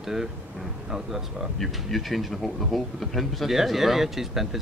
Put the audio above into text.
Do. That's what. You're changing the pin positions as well? Yeah, change pin.